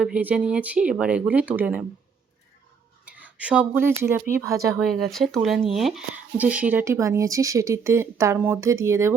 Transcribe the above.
ভেজে নিয়েছি, এবার এগুলি তুলে নেব। সবগুলি জিলাপি ভাজা হয়ে গেছে, তুলে নিয়ে যে শিরাটি বানিয়েছি সেটিতে তার মধ্যে দিয়ে দেব।